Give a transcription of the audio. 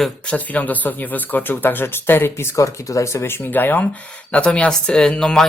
Przed chwilą dosłownie wyskoczył, także cztery piskorki tutaj sobie śmigają. Natomiast no,